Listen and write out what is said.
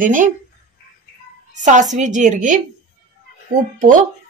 ಸಾಸಿವೆ, ಜೀರಿಗೆ, ಉಪ್ಪು.